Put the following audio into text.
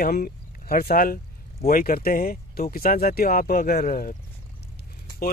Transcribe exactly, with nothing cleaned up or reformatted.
हम हर साल बुआई करते हैं। तो किसान साथियों, आप अगर और।